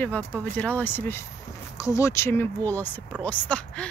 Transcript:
Повыдирала себе клочьями волосы просто.